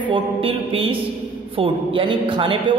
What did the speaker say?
40 rupees food, यानी खाने पे।